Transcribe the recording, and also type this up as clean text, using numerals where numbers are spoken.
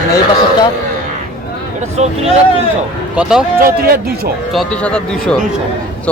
এই পাশেরটা? এটা 34,300। কত? 34,200। 34,200। 200।